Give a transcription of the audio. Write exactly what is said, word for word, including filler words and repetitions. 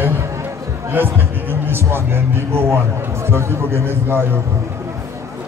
Let's take the English one, then the Igbo one. So people can anyị okwu.